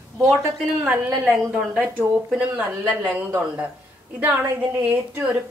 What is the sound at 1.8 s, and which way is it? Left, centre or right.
A woman's voice, centre.